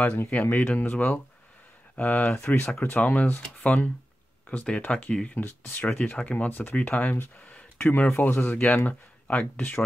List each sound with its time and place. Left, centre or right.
0.0 s speech: left
3.0 s speech: left
5.4 s speech: left
7.3 s a sound: left
8.2 s speech: left